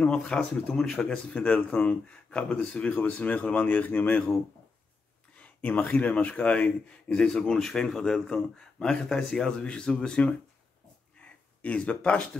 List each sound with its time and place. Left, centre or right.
0.0 s speech: left
3.0 s speech: left
5.4 s a sound: left
5.9 s speech: left
7.1 s speech: centre
11.1 s a sound: left